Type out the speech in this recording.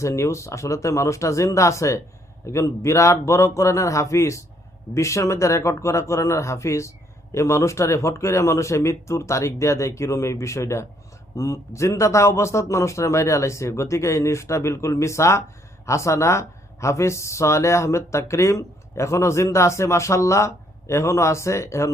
News. আসলে তো মানুষটা জিন্দা আছে, একজন বিরাট বড় কোরআনের হাফিজ, বিশ্বের মধ্যে রেকর্ড করা কোরআনের হাফিজ। এই মানুষটারে ফট করে মানুষের মৃত্যুর তারিখ দেয়া দেয় কিরম এই বিষয়টা? জিন্দা থাকা অবস্থাত মানুষটারে মাইরে আলাইছে। গতিকে এই নিউজটা বিলকুল মিছা, হাসানা। হাফিজ সালেহ আহমেদ তাকরিম এখনো জিন্দা আছে, মাশাল্লাহ, এখনো আছে। এখন।